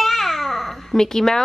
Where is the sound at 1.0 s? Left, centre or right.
Centre.